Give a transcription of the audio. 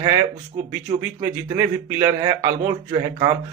है उसको बीचों बीच में जितने भी पिलर है ऑलमोस्ट जो है काम